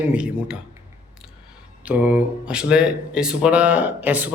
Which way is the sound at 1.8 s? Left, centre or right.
Centre.